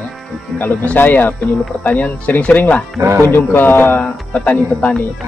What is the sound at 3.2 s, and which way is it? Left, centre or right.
Speech, left.